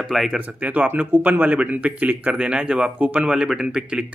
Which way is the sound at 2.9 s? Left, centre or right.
Right.